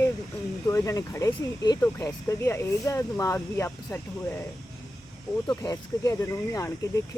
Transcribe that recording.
دو جنے کھڑے سی، ایہہ توں کھسک گیا، ایہدا دماغ وی اپسیٹ ہویا ہے۔ اوہ توں کھسک گیا۔ جدوں اوہنے آن کے دیکھیا۔